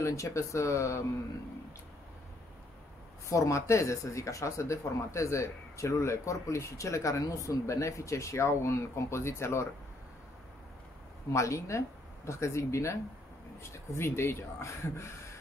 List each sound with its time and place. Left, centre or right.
0.0 s speech: left
3.3 s speech: left
11.3 s speech: left